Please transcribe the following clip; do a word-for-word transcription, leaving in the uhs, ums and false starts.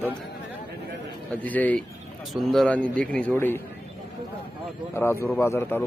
अतिशय सुंदर आणि देखणी जोडी. राजूर बाजार तालुका.